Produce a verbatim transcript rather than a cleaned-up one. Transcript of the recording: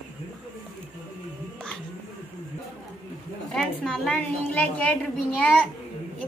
Friends, நல்லா நீங்களே கேட்டிருப்பீங்க.